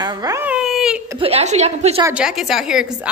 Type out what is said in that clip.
All right. Actually, y'all can put y'all jackets out here because